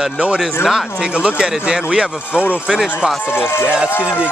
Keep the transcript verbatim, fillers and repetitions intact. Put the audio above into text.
Uh, no, it is not. Take a look at it, Dan. We have a photo finish possible. Yeah, it's going to be a